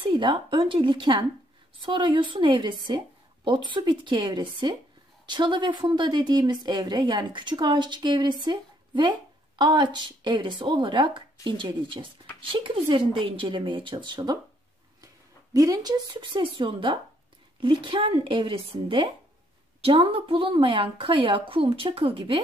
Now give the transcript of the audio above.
Sırasıyla önce liken, sonra yosun evresi, otsu bitki evresi, çalı ve funda dediğimiz evre yani küçük ağaççık evresi ve ağaç evresi olarak inceleyeceğiz. Şekil üzerinde incelemeye çalışalım. Birinci süksesyonda liken evresinde canlı bulunmayan kaya, kum, çakıl gibi